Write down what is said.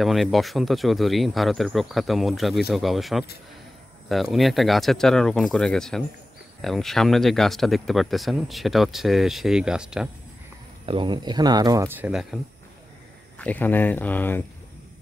যেমন এই বসন্ত চৌধুরী, ভারতের প্রখ্যাত মুদ্রাবিদ ও গবেষক, উনি একটা গাছের চারা রোপণ করে গেছেন এবং সামনে যে গাছটা দেখতে পারতেছেন সেটা হচ্ছে সেই গাছটা। এবং এখানে আরও আছে, দেখেন এখানে।